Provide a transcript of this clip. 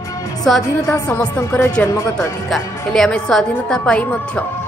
ସ୍ୱାଧୀନତା ସମସ୍ତଙ୍କର ଜନ୍ମଗତ ଅଧିକାର, ହେଲେ ଆମେ ସ୍ୱାଧୀନତା ପାଇ ମଧ୍ୟ।